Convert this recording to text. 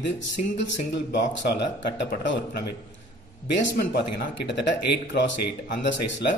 இது single single பாக்ஸால கட்டப்படுற ஒரு pyramid. Basement பார்த்தீங்கன்னா கிட்டத்தட்ட 8x8 அந்த சைஸில்.